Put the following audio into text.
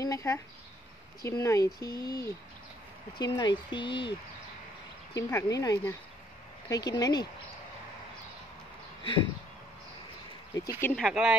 นี่ไหมคะ ชิมหน่อยสิ ชิมหน่อยสิ ชิมผักนี่หน่อยนะ เคยกินไหมนี่ เดี๋ยวจะกินผักอะไร